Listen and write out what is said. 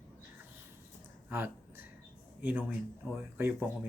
At inumin o kayo po ang uminom.